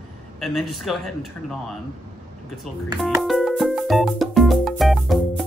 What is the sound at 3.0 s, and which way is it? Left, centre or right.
Music, centre.